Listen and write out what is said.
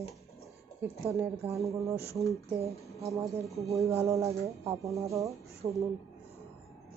কীর্তনের গানগুলো শুনতে আমাদের খুবই ভালো লাগে, আপনারাও শুনুন।